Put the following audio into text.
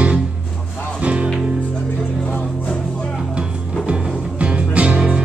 I'm loud. That means I'm loud.